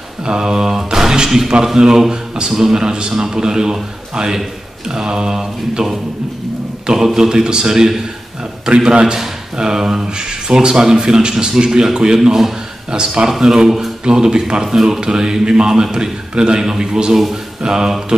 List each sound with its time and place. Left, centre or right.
0.2 s speech: right
0.9 s a sound: right
2.5 s speech: centre
7.2 s speech: right
12.3 s speech: centre
12.9 s speech: right
13.3 s speech: centre